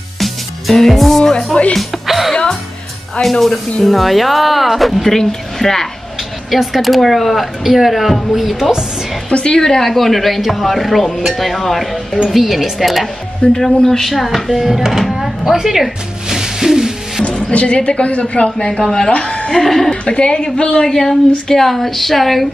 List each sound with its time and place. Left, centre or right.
0.2 s music: centre
3.2 s speech: centre
5.1 s speech: centre
9.3 s a woman's voice: left; by 16.9 s centre
17.4 s a woman's voice: left
19.1 s a woman's voice: left
19.5 s speech: centre
20.2 s a woman's voice: left; by 22.5 s centre